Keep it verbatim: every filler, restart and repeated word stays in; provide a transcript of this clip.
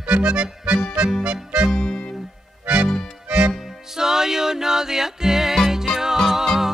Soy uno de aquellos.